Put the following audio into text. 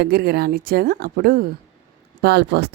దగ్గరికి రానిచ్చాక అప్పుడు పాలు పోస్తాం.